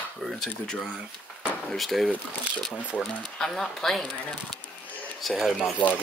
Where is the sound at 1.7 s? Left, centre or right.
Centre.